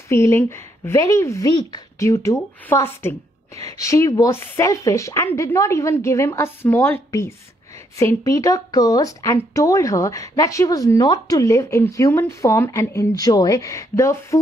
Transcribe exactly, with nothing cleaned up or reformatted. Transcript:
Feeling very weak due to fasting. She was selfish and did not even give him a small piece. Saint Peter cursed and told her that she was not to live in human form and enjoy the food.